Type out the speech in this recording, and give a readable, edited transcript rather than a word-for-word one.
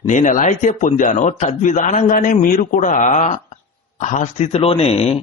నేను ఎలా అయితే పొందానో తద్విధానంగానే మీరు కూడా ఆ స్థితిలోనే.